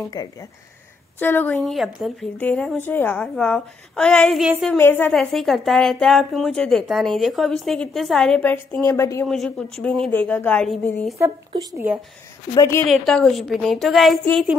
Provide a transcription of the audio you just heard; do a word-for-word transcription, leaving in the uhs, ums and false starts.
कर दिया। चलो कोई नहीं, अब्दुल फिर दे रहा है मुझे यार, वाह। और गाइस ये सिर्फ मेरे साथ ऐसे ही करता रहता है और फिर मुझे देता नहीं। देखो अब इसने कितने सारे पेट्स दिए हैं, बट ये मुझे कुछ भी नहीं देगा। गाड़ी भी दी, सब कुछ दिया, बट ये देता कुछ भी नहीं। तो गाइस यही थी।